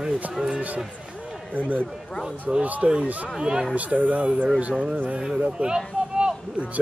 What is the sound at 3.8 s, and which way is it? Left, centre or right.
Speech, right.